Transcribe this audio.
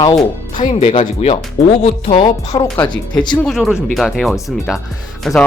4호 타입 4가지고요. 5호부터 8호까지 대칭 구조로 준비가 되어 있습니다. 그래서